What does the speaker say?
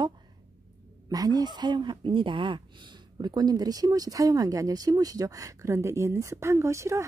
많이 사용합니다. 우리 꽃님들이 사용한 게 아니라 심으시죠. 그런데 얘는 습한 거 싫어.